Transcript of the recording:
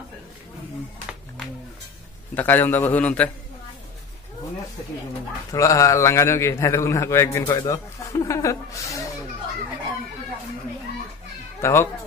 ᱫᱟᱠᱟ ᱡᱚᱢ ᱫᱟ ᱵᱟᱹᱦᱩ ᱱᱚᱱᱛᱮ᱾ ᱛᱷᱚᱲᱟ ᱞᱟᱸᱜᱟ ᱧᱚᱜ ᱜᱮ ᱦᱮᱱᱟᱭ ᱛᱟᱵᱚᱱᱟ ᱠᱚᱭᱮᱠ ᱫᱤᱱ ᱠᱷᱚᱡ ᱫᱚ᱾ ᱛᱟ ᱦᱳᱠ।